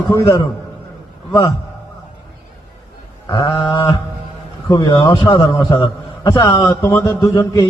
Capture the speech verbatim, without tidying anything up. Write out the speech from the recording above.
খুবই দারুণ, বাহ, আহ, খুবই অসাধারণ, অসাধারণ। আচ্ছা, তোমাদের দুজনকে।